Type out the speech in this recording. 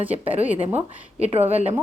చెప్పారు. ఇదేమో ఈ ట్రోవెల్ ఏమో.